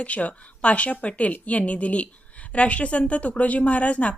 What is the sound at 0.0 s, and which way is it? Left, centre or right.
A woman's voice, left.